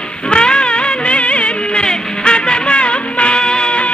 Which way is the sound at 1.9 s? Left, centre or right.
Left.